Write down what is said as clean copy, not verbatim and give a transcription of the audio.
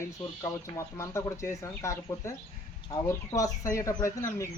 Tiles work కావచ్చు, మొత్తం అంతా కూడా చేసాం. కాకపోతే ఆ వర్క్ ప్రాసెస్ అయ్యేటప్పుడు అయితే నేను మీకు.